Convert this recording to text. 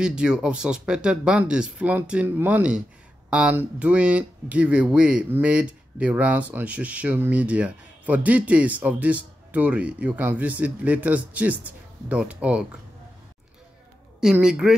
Video of suspected bandits flaunting money and doing giveaway made the rounds on social media. For details of this story, you can visit latestgist.org. Immigration.